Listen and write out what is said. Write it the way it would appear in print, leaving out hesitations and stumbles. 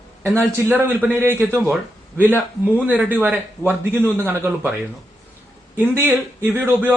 എന്നാൽ ചില്ലറ വിൽപ്പനയിലേക്ക് എത്തുമ്പോൾ വില 3 ഇരട്ടി വരെ വർദ്ധിക്കുന്നുവെന്ന് കണക്കുകൾ പറയുന്നു. ഇന്ത്യയിൽ ഇവയുടെ ഉപയോഗം.